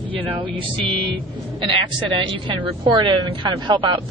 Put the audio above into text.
You see an accident, you can report it and kind of help out.